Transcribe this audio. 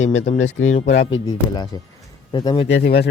મેં તમને સ્ક્રીન ઉપર આપી દીધેલા છે, તો તમે ત્યાંથી વાછરડી.